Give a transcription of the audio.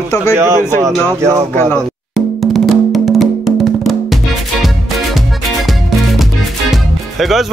क्या बात है, क्या बात है। Hey guys,